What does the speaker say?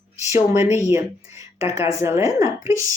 Що в мене є? Така зелена прищепка.